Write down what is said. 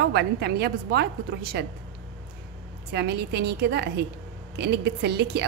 وبعدين تعمليها بصباعك وتروحي شد، تعملي تاني كده اهي، كأنك بتسلكي.